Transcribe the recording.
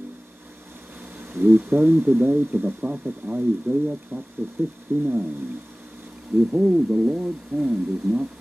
We turn today to the prophet Isaiah chapter 59. Behold, the Lord's hand is not